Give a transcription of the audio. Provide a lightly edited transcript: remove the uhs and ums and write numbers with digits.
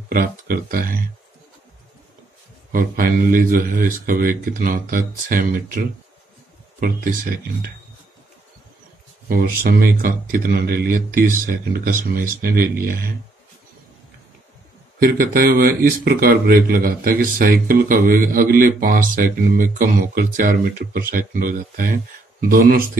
प्राप्त करता है। और फाइनली जो है इसका वेग कितना होता है, 6 मीटर प्रति सेकंड। और समय का कितना ले लिया, 30 सेकंड का समय इसने ले लिया है। फिर कहता है वह इस प्रकार ब्रेक लगाता है कि साइकिल का वेग अगले 5 सेकंड में कम होकर 4 मीटर पर सेकंड हो जाता है। दोनों।